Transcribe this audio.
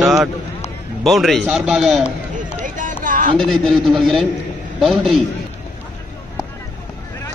Boundary சார்பாக நன்றியை தெரிவித்துக் கொள்கிறேன். பவுண்டரி.